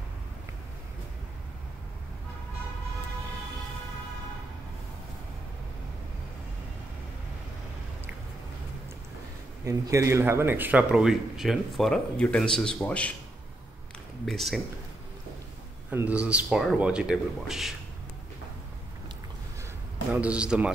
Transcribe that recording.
And here you'll have an extra provision for a utensils wash basin, and this is for vegetable wash. Now this is the master.